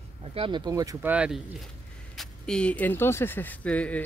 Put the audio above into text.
Acá me pongo a chupar y entonces.